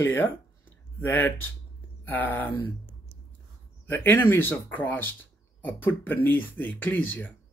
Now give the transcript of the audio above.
Clear that the enemies of Christ are put beneath the ecclesia.